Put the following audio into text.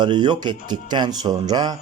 Yok ettikten sonra.